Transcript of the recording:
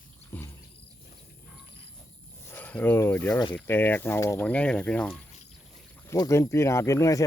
เออ เดี๋ยวก็สิแตกเงาออกมาไงล่ะพี่น้อง บ่เกินปีหน้าเป็นหน่วยแท้